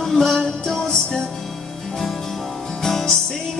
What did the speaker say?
My doorstep, sing.